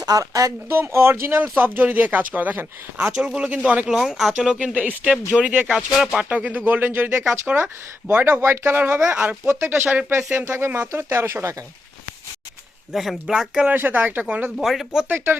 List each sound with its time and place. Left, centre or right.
0.0 s speech: right
0.7 s speech: right
1.4 s speech: right
3.0 s speech: centre
3.9 s speech: centre
5.6 s speech: centre
6.2 s speech: right
12.9 s speech: centre
13.7 s speech: right
14.6 s speech: centre
15.1 s speech: right